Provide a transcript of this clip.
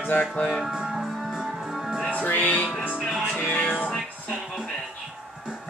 Exactly. 3, 2. Son of a bitch.